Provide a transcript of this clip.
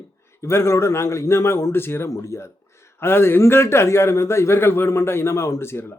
இவர்களோட நாங்கள் இனமாக ஒன்று சேர முடியாது. அதாவது எங்கள்கிட்ட அதிகாரம் இருந்தால் இவர்கள் வேணுமெண்டா இனமாக ஒன்று சேரலாம்.